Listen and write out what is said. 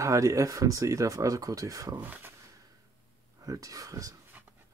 HDF von Said auf Arco TV. Halt die Fresse.